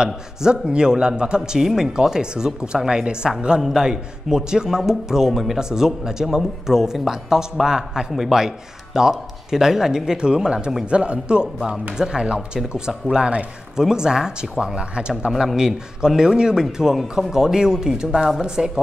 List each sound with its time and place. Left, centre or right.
0.0 s a man's voice: centre